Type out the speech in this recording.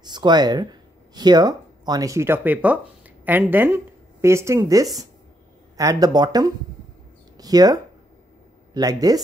square here on a sheet of paper and then pasting this at the bottom here like this.